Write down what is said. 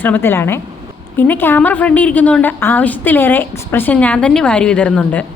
ശ്രമത്തിലാണ്. പിന്നെ ക്യാമറ ഫ്രണ്ടിൽ ഇരിക്കുന്നതുകൊണ്ട് ആവശ്യത്തിലേറെ എക്സ്പ്രഷൻ ഞാൻ തന്നെ വാരി വിതറുന്നുണ്ട്.